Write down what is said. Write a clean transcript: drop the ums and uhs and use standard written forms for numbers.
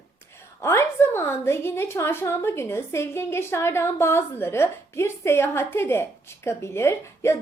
Aynı zamanda yine çarşamba günü sevgili yengeçlerden bazıları bir seyahate de çıkabilir ya.